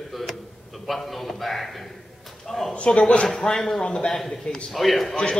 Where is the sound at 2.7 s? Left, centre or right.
Left.